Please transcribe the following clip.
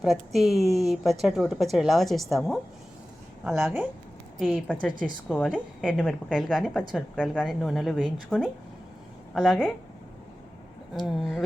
ప్రతి పచ్చడి రోటి పచ్చడి ఎలాగ చేస్తామో అలాగే ఈ పచ్చడి చేసుకోవాలి. ఎండుమిరపకాయలు కానీ పచ్చిమిరపకాయలు కానీ నూనెలో వేయించుకొని, అలాగే.